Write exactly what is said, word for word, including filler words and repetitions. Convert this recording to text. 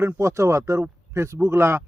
पोहोचावा तर फेसबुकला.